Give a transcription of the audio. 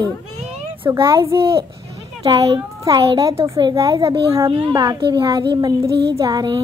So guys ये right side है। तो फिर गाइस अभी हम बांके बिहारी मंदिर ही जा रहे हैं।